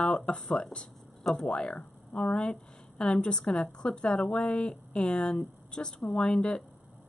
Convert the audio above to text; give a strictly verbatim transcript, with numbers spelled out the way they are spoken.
A foot of wire. All right, and I'm just gonna clip that away and just wind it.